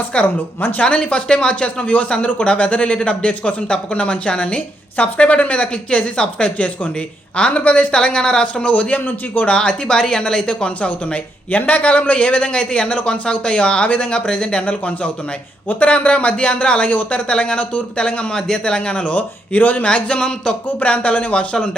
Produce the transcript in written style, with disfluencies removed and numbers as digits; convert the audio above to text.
నమస్కారములు. మన ఛానల్ని first time watch చేస్తున్న వ్యూవర్స్ అందరూ కూడా weather related updates కోసం తప్పకుండా మన ఛానల్ని సబ్స్క్రైబ్ బటన్ మీద క్లిక్ చేసి సబ్స్క్రైబ్ చేసుకోండి. ఆంధ్రప్రదేశ్, తెలంగాణ రాష్ట్రంలో ఉదయం నుంచి కూడా అతి భారీ ఎండలు అయితే కొనసాగుతున్నాయి. ఎండాకాలంలో ఏ విధంగా అయితే ఎండలు కొనసాగుతాయో ఆ విధంగా ప్రజెంట్ ఎండలు కొనసాగుతున్నాయి. ఉత్తరాంధ్ర, మధ్య ఆంధ్ర, అలాగే ఉత్తర తెలంగాణ, తూర్పు తెలంగాణ, మధ్య తెలంగాణలో ఈరోజు మ్యాక్సిమం తక్కువ ప్రాంతాల్లోనే వర్షాలు ఉంటాయి.